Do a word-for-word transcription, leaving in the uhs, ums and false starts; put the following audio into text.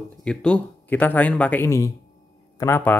Itu kita saranin pakai ini. Kenapa?